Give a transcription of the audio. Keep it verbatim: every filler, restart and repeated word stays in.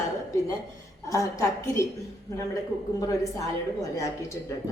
പിന്നെ കക്കിരി, നമ്മുടെ കുക്കുമ്പർ ഒരു സാലഡ് പോലെ ആക്കിയിട്ടുണ്ട് കേട്ടോ.